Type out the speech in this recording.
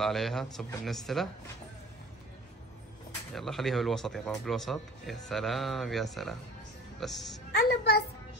عليها تصب النستلة. يلا خليها بالوسط يا بابا، بالوسط. يا سلام يا سلام. بس أنا بس.